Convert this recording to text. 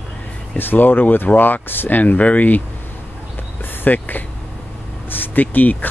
It's loaded with rocks and very thick, sticky